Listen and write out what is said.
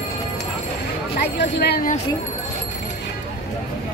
Like ভাই, আমি আসি।